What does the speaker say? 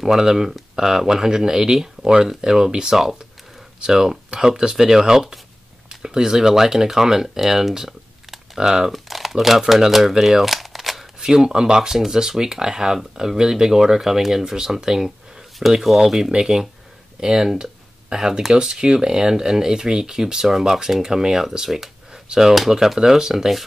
One of them 180, or it will be solved. So hope this video helped. Please leave a like and a comment, and look out for another video. A few unboxings this week. I have a really big order coming in for something really cool I'll be making, and I have the Ghost Cube and an A3 Cube Store unboxing coming out this week. So look out for those, and thanks for